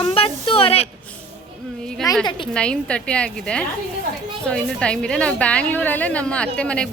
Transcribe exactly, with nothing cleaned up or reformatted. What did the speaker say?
ಒಂಬತ್ತುವರೆ. ಹ್ಮ್, ಈಗ nine thirty ಆಗಿದೆ. ಸೊ ಇನ್ನು ಟೈಮ್ ಇದೆ. ನಾವು ಬ್ಯಾಂಗ್ಳೂರಲ್ಲೇ ನಮ್ಮ ಅತ್ತೆ ಮನೆಗೆ.